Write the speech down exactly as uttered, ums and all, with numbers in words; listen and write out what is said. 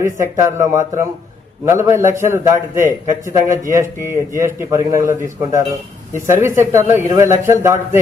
సెక్టార్లో మాత్రం నలభై లక్షలు దాటితే ఖచ్చితంగా జిఎస్టి జిఎస్టి పరిగణనలో తీసుకుంటారు. ఈ సర్వీస్ సెక్టార్లో ఇరవై లక్షలు దాటితే.